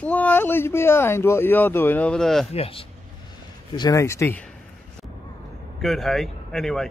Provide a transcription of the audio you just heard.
Slightly behind what you're doing over there. Yes. It's in HD. Good, hey? Anyway.